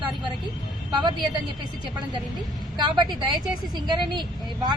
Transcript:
తారీఖు వరకు పవర్ తీయద్దని చెప్పేసి చెప్పడం జరిగింది. కాబట్టి దయచేసి సింగరేణి.